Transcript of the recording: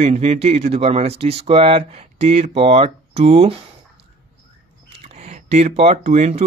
Infinity e to the power minus t square টির power two into.